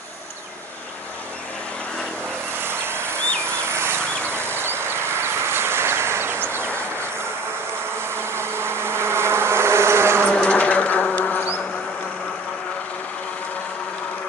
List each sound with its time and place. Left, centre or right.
2.6 s vehicle: right
3.4 s a sound: right
8.1 s insect: right
10.2 s bee: centre